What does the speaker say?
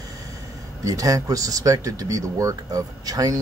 The attack was suspected to be the work of Chinese